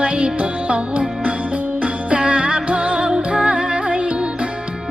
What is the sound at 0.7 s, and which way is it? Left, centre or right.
Music, right.